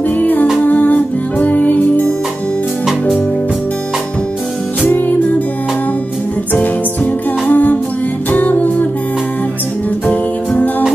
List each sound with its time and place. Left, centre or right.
0.2 s music: left
4.8 s music: left
7.4 s music: left
10.0 s music: left